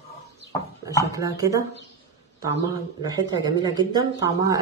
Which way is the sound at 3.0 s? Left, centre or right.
Centre.